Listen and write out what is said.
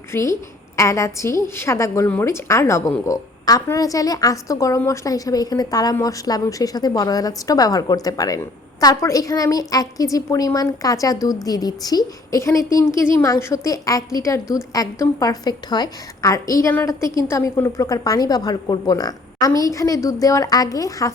Tree, এলাচি, সাদা গোলমরিচ আর লবঙ্গ। আপনারা চাইলে আস্ত গরম মশলা হিসাবে এখানে তারা মশলা এবং সেই সাথে বড় এলাচটাও ব্যবহার করতে পারেন। তারপর এখানে আমি 1 কেজি পরিমাণ কাঁচা দুধ দিয়ে দিচ্ছি। এখানে 3 কেজি মাংসতে 1 লিটার দুধ একদম পারফেক্ট হয়। আর এই রান্নাটাতে কিন্তু আমি কোনো প্রকার পানি ব্যবহার করব না। আমি এখানে দুধ দেওয়ার আগে হাফ